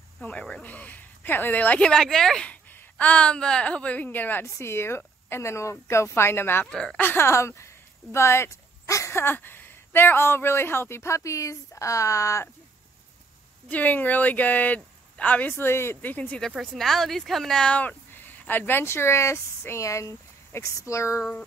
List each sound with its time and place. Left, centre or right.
0.2 s speech: centre
1.9 s speech: centre
3.0 s speech: left
4.5 s speech: left
6.7 s speech: centre
7.0 s speech: left
7.2 s dog: left
9.1 s speech: left
13.7 s speech: left
15.5 s speech: left
16.1 s speech: left
16.6 s speech: centre
17.7 s speech: left
19.8 s speech: left